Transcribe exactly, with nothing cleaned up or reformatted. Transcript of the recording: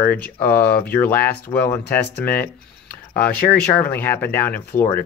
Of your last will and testament. Uh, Sherry Shariverling happened down in Florida.